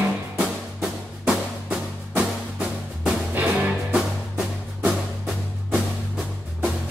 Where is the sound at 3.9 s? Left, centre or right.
Centre.